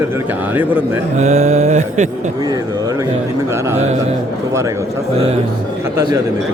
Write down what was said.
저렇게 안 해버렸네. 에. 위에서 얼른 있는 거 하나 일단 도발해가 찼어요. 갖다 줘야 되네.